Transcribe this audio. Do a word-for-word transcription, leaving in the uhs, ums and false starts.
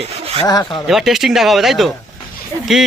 হ্যাঁ হ্যাঁ খাওয়া। এবার টেস্টিং দেখা হবে, তাই তো? কি?